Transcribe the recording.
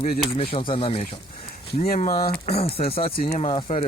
Powiedzieć z miesiąca na miesiąc. Nie ma sensacji, nie ma afery.